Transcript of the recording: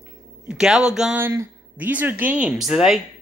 Galagon, these are games that I